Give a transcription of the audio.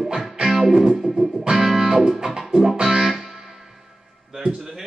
Back to the